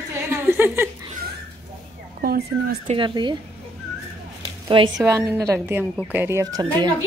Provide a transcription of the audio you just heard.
कौन सी नमस्ते कर रही है? तो भाई शिवानी ने रख दिया हमको, कह रही है अब चल दिया।